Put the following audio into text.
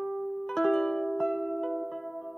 (no speech)